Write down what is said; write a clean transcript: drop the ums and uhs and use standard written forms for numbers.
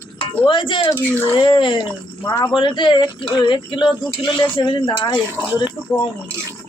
ওই যে মা বলে যে 1 কিলো 2 কিলো লেছে, আমি বলি, না 1 কিলোর একটু কম।